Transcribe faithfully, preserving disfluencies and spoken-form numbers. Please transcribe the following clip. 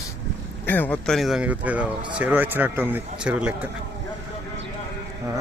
మొత్తం నిజంగా ఏదో చెరువు వచ్చినట్టుంది, చెరువు లెక్క.